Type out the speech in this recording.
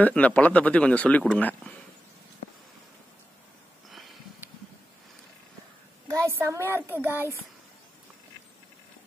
இந்த பழத்தை பற்றி கொஞ்சம் சொல்லி கொடுங்க. காய்ஸ் செம்மையா இருக்கு காய்ஸ்.